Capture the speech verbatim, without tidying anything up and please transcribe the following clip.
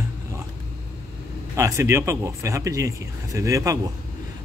Ó. Ah, acendeu e apagou. Foi rapidinho aqui. Acendeu e apagou.